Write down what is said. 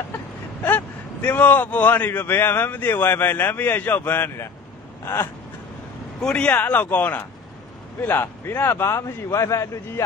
တင်မောအပေါ်ကနေပြီးဘယ်မှမသိ Wi-Fi လမ်းဘေးကရှောက်ဖမ်းနေတာ။အာကိုရီးယားအဲ့လောက်ကောင်းတာတွေ့လား။ဘေးနားဘာမှမရှိ Wi-Fi အလွတ်ကြီးရ။